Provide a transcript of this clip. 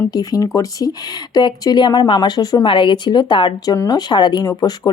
Tiffin করছি। তো actually আমার মামা শ্বশুর মারা গেছিলো, তার জন্য সারাদিন উপোস করে।